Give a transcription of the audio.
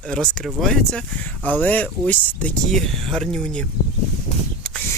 Розкриваються, але ось такі гарнюні.